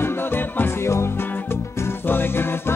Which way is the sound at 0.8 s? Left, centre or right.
Left.